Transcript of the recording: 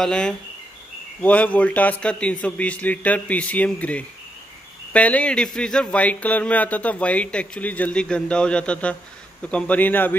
वाले हैं वो है वोल्टास का 320 litre PCM grey. पहले ये deep freezer white colour में आता था, वाइट एक्चुअली जल्दी गंदा हो जाता था, तो कंपनी ने अभी